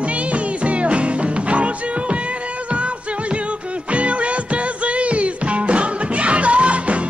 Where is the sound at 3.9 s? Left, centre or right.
Right.